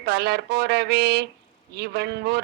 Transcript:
பலர் போறவே இவன்.